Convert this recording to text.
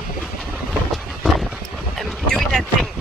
I'm doing that thing.